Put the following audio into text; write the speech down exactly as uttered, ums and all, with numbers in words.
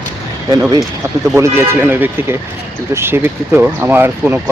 হে নবী, আপনি তো বলে দিয়েছিলেন ওই ব্যক্তিকে, কিন্তু সে ব্যক্তি তো আমার কোনো।